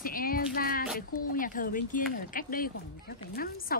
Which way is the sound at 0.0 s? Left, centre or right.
Left.